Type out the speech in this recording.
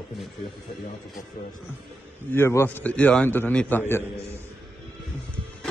So you have to take the arch off first. Yeah, we'll have to. Yeah, I ain't done any of that yet. Yeah.